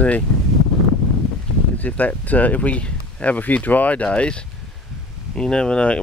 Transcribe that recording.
See, because if we have a few dry days, you never know, it